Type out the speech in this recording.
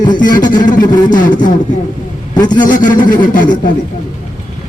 ప్రతి ఏటా current bill పెరుగుతూ ఉంటుంది. ప్రతి నెల కరెంటు బిల్లు కట్టాలి.